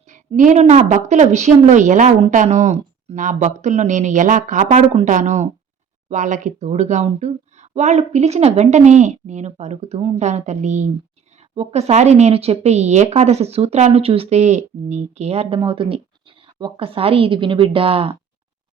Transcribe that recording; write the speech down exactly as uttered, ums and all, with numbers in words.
నేను నా భక్తుల విషయంలో ఎలా ఉంటానో, నా భక్తులను నేను ఎలా కాపాడుకుంటానో, వాళ్ళకి తోడుగా ఉంటూ వాళ్ళు పిలిచిన వెంటనే నేను పలుకుతూ ఉంటాను తల్లి. ఒక్కసారి నేను చెప్పే ఈ ఏకాదశి సూత్రాలను చూస్తే నీకే అర్థమవుతుంది. ఒక్కసారి ఇది వినుబిడ్డా.